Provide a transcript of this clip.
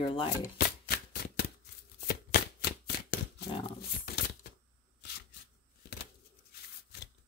Your life. What else?